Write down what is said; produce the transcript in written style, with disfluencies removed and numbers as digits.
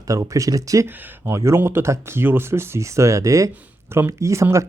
같다고 표시를 했지. 이런 것도 다 기호로 쓸 수 있어야 돼. 그럼 이 삼각.